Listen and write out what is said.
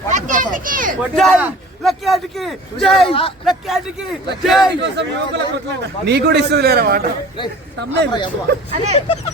జై లక్కీ ఆంటీకి జై, లక్కీ ఆంటీకి జై. నీకు కూడా ఇస్తుంది లేరా మాట. అదే.